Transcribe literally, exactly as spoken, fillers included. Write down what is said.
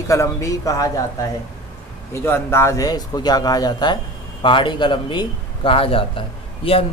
कलम भी कहा जाता है। ये जो अंदाज़ है इसको क्या कहा जाता है? पहाड़ी कलम भी कहा जाता है। ये।